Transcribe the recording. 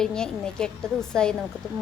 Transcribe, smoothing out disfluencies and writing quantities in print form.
കഴിഞ്ഞ് ഇന്നേക്ക് 8 ദിവസമായി നമുക്ക്.